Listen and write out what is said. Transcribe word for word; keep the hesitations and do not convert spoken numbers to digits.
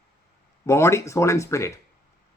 Body, soul and spirit.